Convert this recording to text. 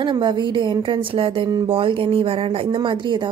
நம்ம வீடு என்ட்ரன்ஸில் தென் பால்கனி, வராண்டா இந்த மாதிரி ஏதாவது.